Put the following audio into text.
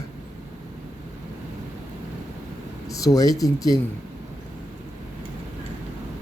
สวยจริงๆ